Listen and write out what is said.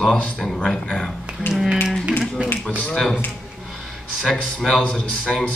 Lost in right now. But still, sex smells of the same.